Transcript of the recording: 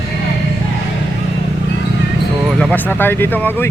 So labas na tayo dito mga gawi.